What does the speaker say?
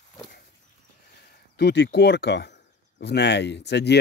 Тут і корка в неї, це.